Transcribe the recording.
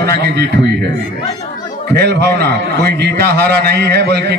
की जीत हुई है। खेल भावना, कोई जीता हारा नहीं है, बल्कि।